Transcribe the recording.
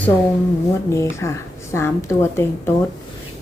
ทรงงวดนี้ค่ะ 3 ตัวเต็งโต๊ด